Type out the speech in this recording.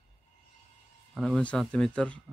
Mana 10 santimetr.